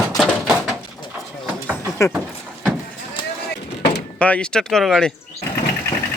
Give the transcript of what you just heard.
ভাই, স্টার্ট করো গাড়ি।